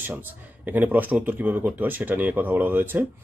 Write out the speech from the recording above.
এখানে প্রশ্ন উত্তর কীভাবে করতে হয় সেটা নিয়ে কথা বলা হয়েছে।